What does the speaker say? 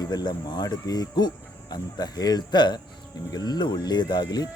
ನೀವೆಲ್ಲ ಮಾಡಬೇಕು ಅಂತ ಹೇಳ್ತಾ ನಿಮಗೆಲ್ಲ ಒಳ್ಳೆಯದಾಗಲಿ.